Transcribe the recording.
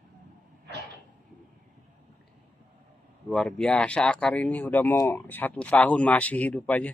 Luar biasa akar ini, udah mau 1 tahun masih hidup aja.